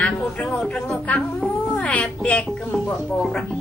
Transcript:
Aku tengok-tengok kamu, piye kembok ora.